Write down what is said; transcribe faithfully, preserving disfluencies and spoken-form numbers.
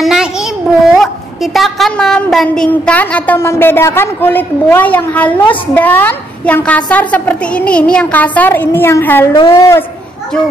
Nah, Ibu, kita akan membandingkan atau membedakan kulit buah yang halus dan yang kasar seperti ini. Ini yang kasar, ini yang halus.